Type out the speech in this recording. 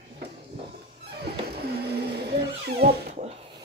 Gde ću op.